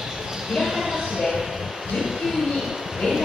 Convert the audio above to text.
枚方市で準急に連絡。